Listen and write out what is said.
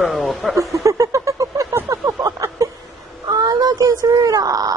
Oh, look, it's Rudolph.